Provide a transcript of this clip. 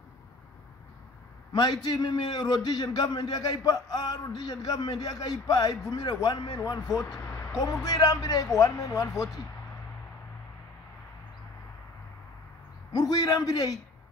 Maiti imimi Rhodesian government yakaipa. Ah, Rhodesian government yakaipa, haibvumire one man one vote. Ko muri kuirambireiko one man one vote? Muri kuirambirei?